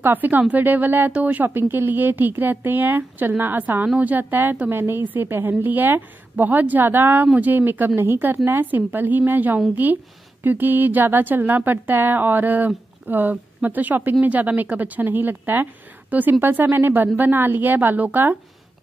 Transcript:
काफ़ी कंफर्टेबल है, तो शॉपिंग के लिए ठीक रहते हैं, चलना आसान हो जाता है। तो मैंने इसे पहन लिया है। बहुत ज़्यादा मुझे मेकअप नहीं करना है, सिंपल ही मैं जाऊंगी, क्योंकि ज़्यादा चलना पड़ता है और मतलब शॉपिंग में ज़्यादा मेकअप अच्छा नहीं लगता है। तो सिंपल सा मैंने बन बना लिया है बालों का।